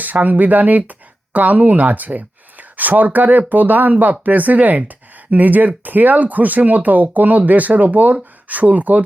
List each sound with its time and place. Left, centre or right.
0.0 s speech: right